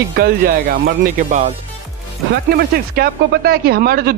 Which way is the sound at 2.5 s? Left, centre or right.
Right.